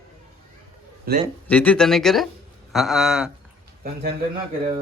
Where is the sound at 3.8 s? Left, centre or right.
Right.